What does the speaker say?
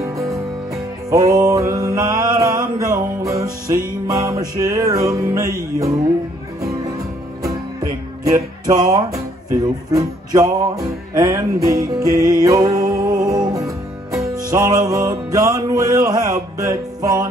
For tonight I'm gonna see Mama Share me, oh. Pick guitar, fill fruit jar, and be gay, oh. Son of a gun, we'll have big fun.